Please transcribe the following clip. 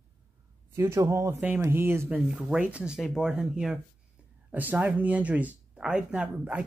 Future Hall of Famer. He has been great since they brought him here. Aside from the injuries, I